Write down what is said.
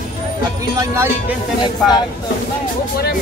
Aquí no hay nadie quien se me pare.